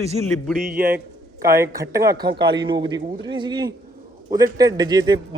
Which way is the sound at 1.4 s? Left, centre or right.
Centre.